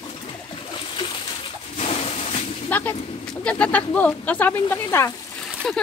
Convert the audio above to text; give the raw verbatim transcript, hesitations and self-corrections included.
Bakit? Huwag kang tatakbo. Kasapin ba kita?